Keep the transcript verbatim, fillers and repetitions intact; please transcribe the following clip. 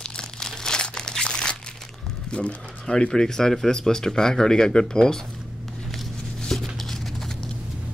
I'm already pretty excited for this blister pack. Already got good pulls.